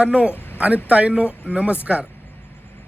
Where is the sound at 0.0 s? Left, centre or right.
Right.